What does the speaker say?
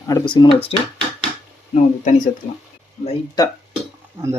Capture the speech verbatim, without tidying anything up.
அடுப்பு சிம்மில் வச்சுட்டு இன்னும் கொஞ்சம் தண்ணி சேர்த்துக்கலாம். லைட்டாக அந்த.